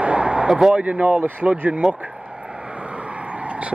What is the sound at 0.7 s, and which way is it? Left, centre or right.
Speech, right.